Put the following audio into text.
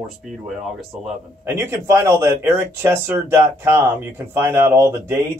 Speedway on August 11th. And you can find all that at ericchesser.com. You can find out all the dates.